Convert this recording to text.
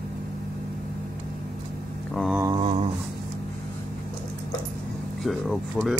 Okay, hopefully.